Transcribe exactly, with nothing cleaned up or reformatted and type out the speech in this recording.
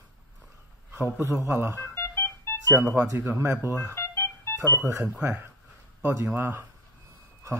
好，不说话了。这样的话，这个脉搏跳得会很快，报警了。好。